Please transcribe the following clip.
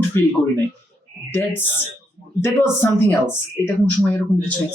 Feel করি নাই। That was something else. এটা কোন সময় এরকম কিছু?